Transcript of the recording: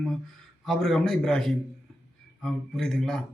ஆபிரகாம்னா இப்ராஹிம். புரியுதுங்களா?